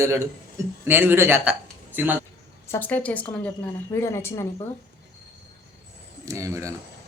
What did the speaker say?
నేను వీడియో చేస్తా cinema. Subscribe చేసుకోమని చెప్పినాను. వీడియో నచ్చిందా నీకు? నేను వీడియోను.